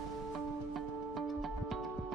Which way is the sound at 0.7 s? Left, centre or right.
Centre.